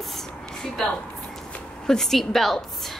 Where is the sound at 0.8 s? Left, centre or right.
Centre.